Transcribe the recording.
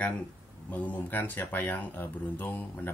Mengumumkan siapa yang beruntung mendapatkan.